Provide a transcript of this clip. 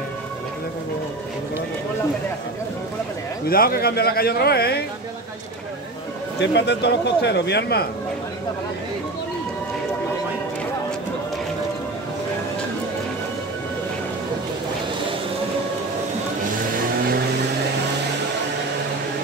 Cuidado que cambia la calle otra vez, ¿eh? Siempre atento a los costeros, mi alma.